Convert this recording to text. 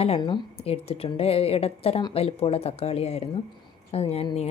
4 എണ്ണം എടുത്തിട്ടുണ്ട്. ഇടത്തരം വലിപ്പമുള്ള തക്കാളിയായിരുന്നു. അത് ഞാൻ.